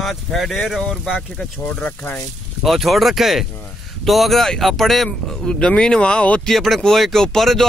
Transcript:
5 फेडेर और बाकी का छोड़ रखा है। और छोड़ रखे है? हाँ। तो अगर अपने जमीन वहाँ होती है अपने कुएं के ऊपर, जो।